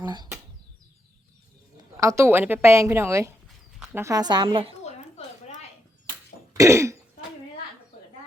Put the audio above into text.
เอาตู้อันนี้ไปแปลงพี่น้องเอ้ย ราคา300 ตู้มันเปิดบ่ได้ ตอนอยู่ในร้านก็เปิดได้